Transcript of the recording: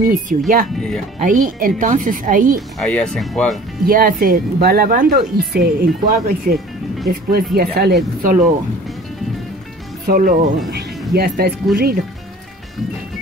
Inicio, ya. Ahí, entonces ahí. Ahí ya se enjuaga. Ya se va lavando y se enjuaga y después ya sale solo ya está escurrido.